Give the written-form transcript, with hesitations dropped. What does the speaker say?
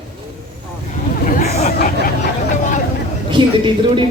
Hindi teacher കൂടി.